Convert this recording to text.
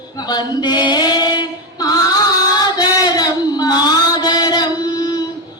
Vande Mataram Mataram.